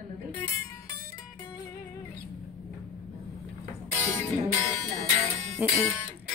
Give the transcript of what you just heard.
Mm-mm.